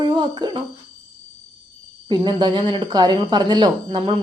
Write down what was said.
ഒഴിവാക്കണോ? പിന്നെന്താ, ഞാൻ നിന്നോട് കാര്യങ്ങൾ പറഞ്ഞല്ലോ. നമ്മൾ.